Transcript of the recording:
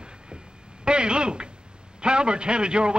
Hey, Luke, Talbert's headed your way.